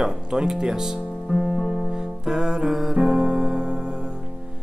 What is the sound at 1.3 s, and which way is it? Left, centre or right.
Music, centre.